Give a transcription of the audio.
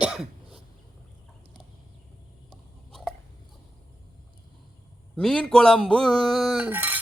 மீன் குழம்பு.